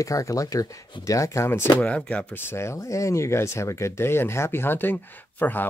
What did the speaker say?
carcollector.com and see what I've got for sale. And you guys have a good day and happy hunting for Hot